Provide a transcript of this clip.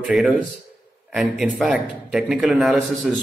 traders. And in fact, technical analysis is